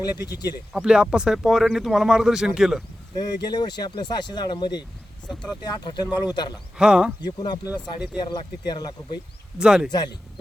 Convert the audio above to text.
चांगल्यापैकी केले. आपले आप्पासाहेब पवार यांनी तुम्हाला मार्गदर्शन केलं. तर गेल्या वर्षी आपल्या 600 झाडामध्ये 17 ते 18 टन माल उतरला. एकूण आपल्याला 13.5 लाख ते 13 लाख रुपये झाले. झाले.